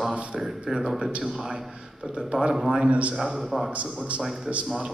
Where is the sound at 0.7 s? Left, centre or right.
Centre.